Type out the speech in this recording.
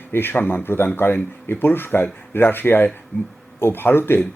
এই সম্মান প্রদান করেন। এই পুরস্কার রাশিয়ায় ও ভারতের।